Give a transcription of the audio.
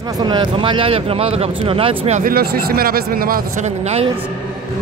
Στον Θωμά Λιάλη από την ομάδα των Cappuccino Knights, μια δήλωση. Σήμερα παίζετε με την ομάδα των 79ers.